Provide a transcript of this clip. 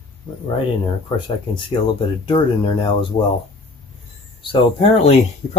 Went right in there. Of course, I can see a little bit of dirt in there now as well. So apparently, you